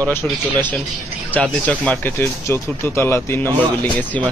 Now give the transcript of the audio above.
সরাসরি চলে আসেন চাঁদনি চক মার্কেটের চতুর্থ তলা 3 নম্বর বিল্ডিং এসি।